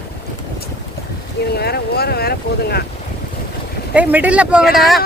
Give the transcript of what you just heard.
இவங்க வேற ஓரம் வேற போதுங்க. ஏய், மிடில் போங்கடா.